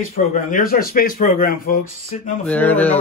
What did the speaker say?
Space program. There's our space program, folks, sitting on the floor.